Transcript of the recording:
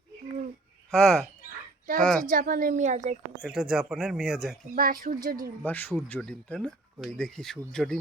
হ্যাঁ। এটা হচ্ছে জাপানের মিয়াজাকি। এটা জাপানের মিয়াজাকি বা সূর্য ডিম। বা সূর্য ডিম, তাই না? ওই দেখি সূর্য ডিম।